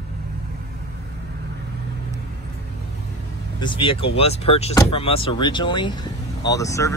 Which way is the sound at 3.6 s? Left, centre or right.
Left.